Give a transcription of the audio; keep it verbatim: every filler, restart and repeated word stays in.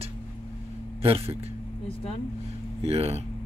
Perfect. It's done? Yeah.